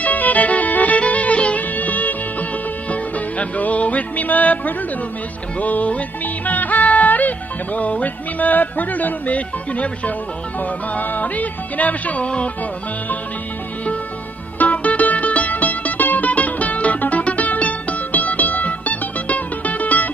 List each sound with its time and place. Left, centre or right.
0.0 s music: left
14.6 s music: left